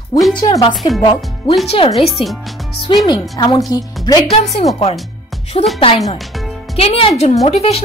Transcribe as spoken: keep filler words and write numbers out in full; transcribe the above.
Wheelchair basketball, wheelchair racing, swimming, এমনকি break ডান্সিংও করেন। শুধু তাই নয়, কেনিয়া একজন মোটিভেশনাল।